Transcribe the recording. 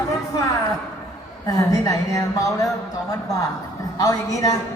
มันฝ่า ที่ไหนเนี่ยเมาแล้ว2,000 บาทเอาอย่างนี้นะ